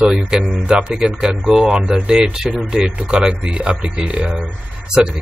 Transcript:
So the applicant can go on the date, scheduled date, to collect the application certificate.